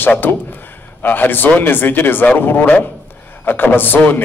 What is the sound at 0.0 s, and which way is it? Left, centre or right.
A man's voice, left.